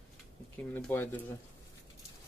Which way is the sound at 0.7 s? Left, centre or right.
Centre.